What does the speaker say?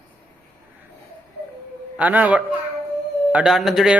అన్న అటు అన్న చూడు.